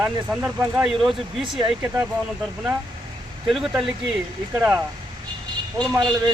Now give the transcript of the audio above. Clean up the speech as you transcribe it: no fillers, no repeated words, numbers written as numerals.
దాని సందర్భంగా ఈరోజు బీసీ ఐక్యతా భవనం తరఫున తెలుగు తల్లికి ఇక్కడ పూలమాలలు వేసి.